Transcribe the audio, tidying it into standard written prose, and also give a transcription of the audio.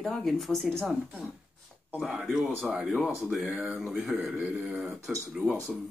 Dagen, for å si det sånn. Så er det jo altså det når vi hører Tøssebro, altså.